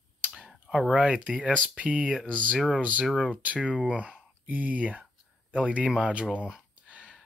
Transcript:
All right, the SP002E LED module.